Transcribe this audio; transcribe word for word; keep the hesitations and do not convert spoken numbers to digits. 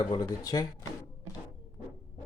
বলে দিচ্ছি।